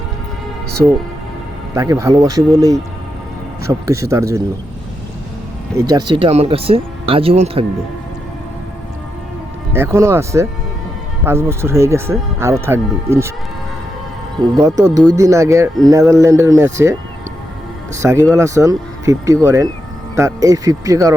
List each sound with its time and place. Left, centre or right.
1.7 s speech: centre
5.7 s speech: centre
9.7 s speech: centre
14.5 s speech: centre